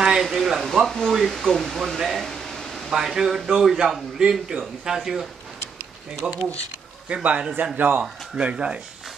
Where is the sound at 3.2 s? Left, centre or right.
Centre.